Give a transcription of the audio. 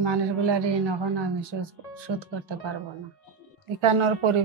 মানুষগুলা ঋণ এখন আমি শোধ করতে পারবো না। এখানোর।